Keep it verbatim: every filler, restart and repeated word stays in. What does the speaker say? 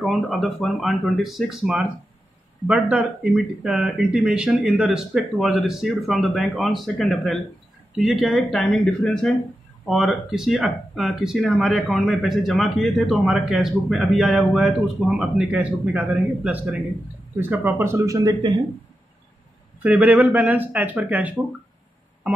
Account of the firm on twenty six March, but the intimation in the respect was received from the bank on second April. तो ये क्या है, एक timing difference है और किसी आ, किसी ने हमारे अकाउंट में पैसे जमा किए थे तो हमारा कैश बुक में अभी आया हुआ है, तो उसको हम अपने कैश बुक में क्या करेंगे, प्लस करेंगे। तो इसका प्रॉपर सोल्यूशन देखते हैं। Favourable balance as per cash book.